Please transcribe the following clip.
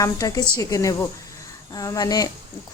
আমটাকে ছেঁকে নেব। মানে।